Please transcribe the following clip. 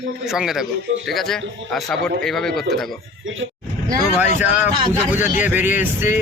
সঙ্গে থাকো, ঠিক আছে? আর সাপোর্ট এইভাবেই করতে থাকো। তো ভাই সাহেব, পুজো পুজো দিয়ে বেরিয়ে এসেছি।